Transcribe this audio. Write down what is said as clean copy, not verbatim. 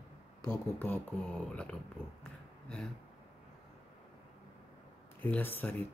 poco poco la tua bocca, eh? Rilassare.